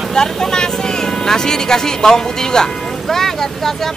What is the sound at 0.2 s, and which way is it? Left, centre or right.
Speech, left.